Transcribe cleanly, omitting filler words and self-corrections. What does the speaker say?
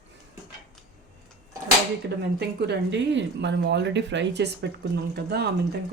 అలాగే ఇక్కడ మెంతం కూర అండి, మనం ఆల్రెడీ ఫ్రై చేసి పెట్టుకున్నాం కదా, ఆ మెంతం.